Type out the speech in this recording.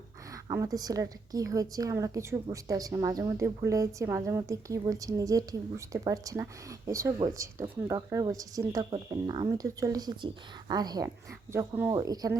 আমাদের ছেলেটা কী হয়েছে আমরা কিছু বুঝতে পারছি না, মাঝে মধ্যে ভুলে যাচ্ছে, মাঝে মধ্যে কী বলছে নিজে ঠিক বুঝতে পারছে না, এসব বলছে। তখন ডক্টর বলছে চিন্তা করবেন না, আমি তো চলে এসেছি। আর হ্যাঁ, যখন ও এখানে।